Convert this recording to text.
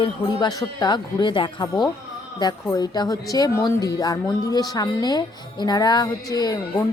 হরিবাসরটা ঘুরে দেখাবো। দেখো, এটা হচ্ছে মন্দির, আর মন্দিরের সামনে এনারা হচ্ছে গন্ডি।